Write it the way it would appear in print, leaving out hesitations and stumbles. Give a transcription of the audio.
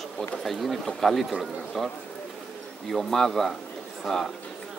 Ότι θα γίνει το καλύτερο δυνατόν. Η ομάδα θα